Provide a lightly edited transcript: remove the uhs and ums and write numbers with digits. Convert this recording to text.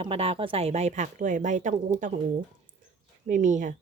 รรมดาก็ใส่ใบผักด้วยใบต้องอุ้งต้องอู ไม่มีค่ะ